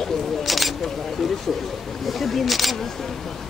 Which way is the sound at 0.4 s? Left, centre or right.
Centre.